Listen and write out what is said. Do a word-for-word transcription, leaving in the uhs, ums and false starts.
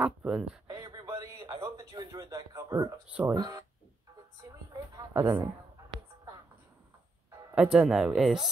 Happened. Hey everybody, I hope that you enjoyed that cover Oh, sorry. I don't know. I don't know. It's.